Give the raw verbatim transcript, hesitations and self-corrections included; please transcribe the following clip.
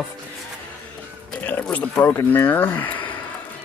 Yeah, there was the broken mirror.